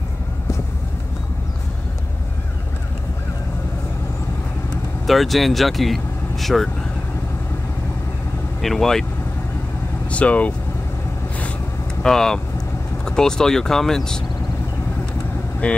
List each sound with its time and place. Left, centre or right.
5.0 s speech: centre
8.5 s speech: centre
10.1 s speech: left
12.0 s speech: centre
15.6 s speech: centre